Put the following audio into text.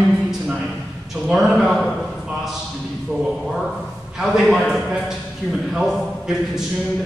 You need tonight to learn about what PFAS and PFOA are, how they might affect human health if consumed.